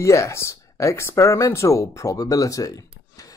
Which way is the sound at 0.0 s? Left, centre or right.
Left.